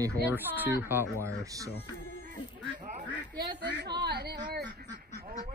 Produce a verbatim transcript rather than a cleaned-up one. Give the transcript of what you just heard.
Horse to hot wire, so. Yes, it's hot and it works.